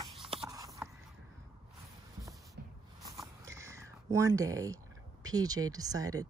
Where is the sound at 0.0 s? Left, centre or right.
Centre.